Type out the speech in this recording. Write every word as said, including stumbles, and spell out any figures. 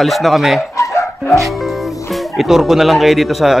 Alis na kami. Itour ko na lang kayo dito sa